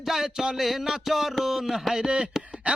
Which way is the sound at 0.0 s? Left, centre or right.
Centre.